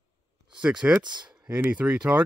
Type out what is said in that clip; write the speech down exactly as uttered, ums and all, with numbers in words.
Six hits, any three targets.